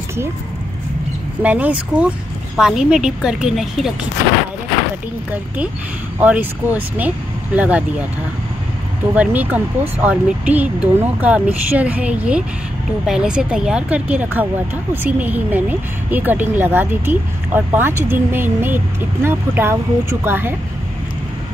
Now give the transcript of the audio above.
देखिए, मैंने इसको पानी में डिप करके नहीं रखी थी, डायरेक्ट कटिंग करके और इसको इसमें लगा दिया था। तो वर्मी कंपोस्ट और मिट्टी दोनों का मिक्सचर है ये, तो पहले से तैयार करके रखा हुआ था, उसी में ही मैंने ये कटिंग लगा दी थी और 5 दिन में इनमें इतना फुटाव हो चुका है।